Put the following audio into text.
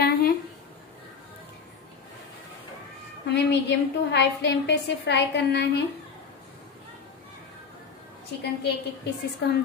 है। हमें medium to high flame पे इसे फ्राई करना है। चिकन के एक एक पीसेस को हम।